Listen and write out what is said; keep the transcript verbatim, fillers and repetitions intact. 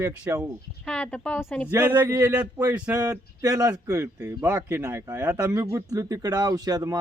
पेक्षा हो. हा, आता पावसाने जे जे गेल्यात पैसे त्यालाच कळतंय, बाकी नाही काय. आता मी गुतलो तिकडं औषध.